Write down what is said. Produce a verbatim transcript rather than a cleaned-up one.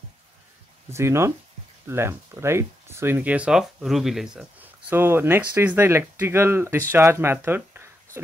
Xenon lamp, right? So in case of ruby laser. So next is the electrical discharge method. So